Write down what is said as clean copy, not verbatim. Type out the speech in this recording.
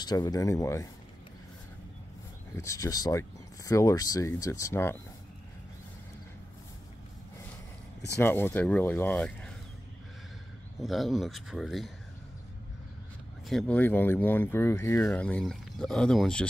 Of it anyway. It's just like filler seeds. It's not what they really like. Well, that one looks pretty. I can't believe only one grew here. I mean, the other ones just